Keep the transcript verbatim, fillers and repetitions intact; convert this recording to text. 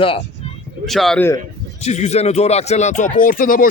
Çağrı çizgi üzerine doğru aktarılan top ortada boş.